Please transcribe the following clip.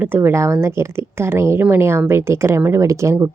കൊടുത്ത് വിടാമെന്ന് കരുതി. കാരണം 7 മണിയാകുമ്പോഴത്തേക്ക് റെമഡി പഠിക്കാൻ.